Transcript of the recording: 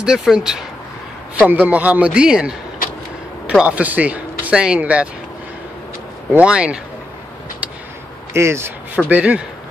Different from the Mohammadian prophecy saying that wine is forbidden.